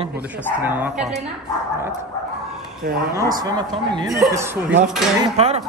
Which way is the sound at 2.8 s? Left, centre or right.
Right.